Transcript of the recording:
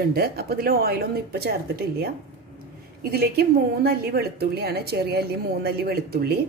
ഉണ്ട്. അപ്പോൾ ഇതിൽ ഓയിലൊന്നും ഇപ്പോൾ ചേർത്തിട്ടില്ല. ഇതിലേക്ക് 3 അല്ലി വെളുത്തുള്ളിയാണ്, ചെറിയ അല്ലി 3 അല്ലി വെളുത്തുള്ളി.